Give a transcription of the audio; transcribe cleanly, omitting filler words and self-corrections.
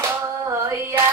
呀。